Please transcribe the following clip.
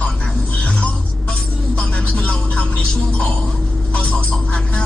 ตอนนั้นเพราะซึ่งตอนนั้นคือเราทำในช่วงของพศ